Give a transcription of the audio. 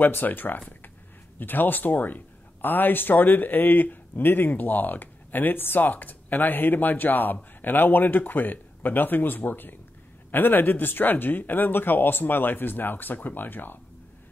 Website traffic. You tell a story. I started a knitting blog and it sucked and I hated my job and I wanted to quit, but nothing was working. And then I did this strategy and then look how awesome my life is now because I quit my job.